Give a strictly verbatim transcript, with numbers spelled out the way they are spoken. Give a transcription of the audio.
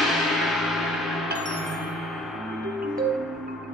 (no speech)